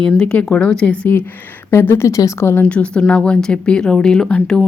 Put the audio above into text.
ఎందుకే గొడవ చేసి పెద్దది చేసుకోవాలని చూస్తున్నావు అని చెప్పి రౌడీలు అంటూ.